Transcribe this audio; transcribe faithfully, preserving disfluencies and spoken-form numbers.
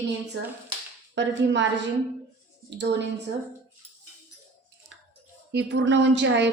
तीन इंच, परत ही मार्जिन दोन इंच. ही पूर्ण उंची आहे.